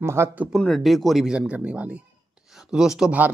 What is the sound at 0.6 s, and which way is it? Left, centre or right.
Speech, centre.